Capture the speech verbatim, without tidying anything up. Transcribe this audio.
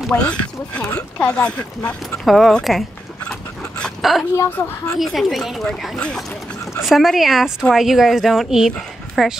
Weights with him because I picked him up. Oh, okay. And he also hugs. He's not doing any workout. He just Somebody asked why you guys don't eat fresh.